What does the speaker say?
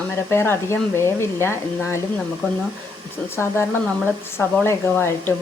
അമരപ്പയർ അധികം വേവില്ല, എന്നാലും നമുക്കൊന്ന് സാധാരണ നമ്മൾ സവോളയൊക്കെ വഴറ്റും.